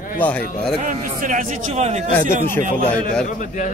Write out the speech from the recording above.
الله يبارك. السلعة زيد شوف هذيك. هذاك نشوف، الله يبارك.